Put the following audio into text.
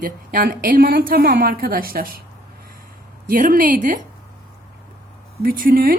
Yani elmanın tamamı arkadaşlar. Yarım neydi? Bütünün.